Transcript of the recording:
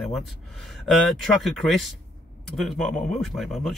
There once. Trucker Chris. I think it's Mark Welsh, mate, but I'm not